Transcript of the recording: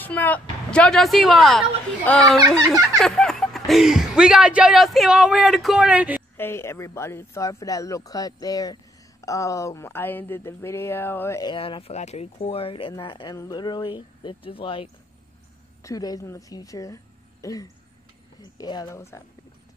JoJo Siwa. We got JoJo Siwa over here in the corner. Hey everybody, sorry for that little cut there. I ended the video and I forgot to record, and literally this is like 2 days in the future. Yeah, that was happening.